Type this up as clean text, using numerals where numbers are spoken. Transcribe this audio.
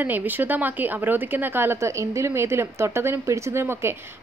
വിശുദ്ധമാക്കി അവരോധിക്കുന്ന കാലത്ത് എന്തിലും ഏതിലും തൊട്ടതിനും പിടിച്ചതിനുമൊക്കെ.